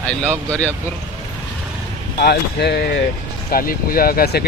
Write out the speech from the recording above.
I love Gariyapur. आज है काली पूजा का सेकेंड।